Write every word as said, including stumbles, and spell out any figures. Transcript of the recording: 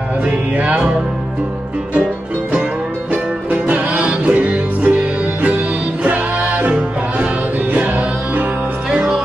The hour. I'm here sitting brighter by the hour.